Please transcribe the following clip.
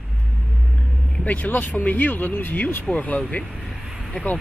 Ik heb een beetje last van mijn hiel, dat noemen ze hielspoor geloof ik. Ik al een